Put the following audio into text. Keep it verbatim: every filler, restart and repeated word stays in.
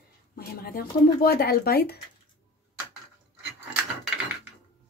المهم غادي نقوم بوضع البيض.